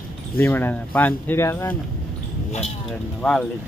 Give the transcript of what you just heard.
લીમડાના પાન થઈ રહ્યા હતા ને, વાળ લીધા.